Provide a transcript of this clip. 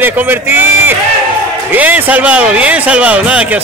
De convertir. Bien salvado, bien salvado. Nada que hacer.